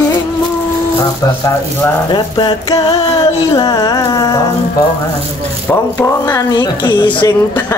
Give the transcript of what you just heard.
Ora bakal ilang. Ora bakal ilang. Pong-pongan. Pong-pongan iki sing.